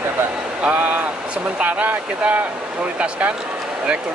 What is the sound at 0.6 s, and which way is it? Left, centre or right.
Speech, right.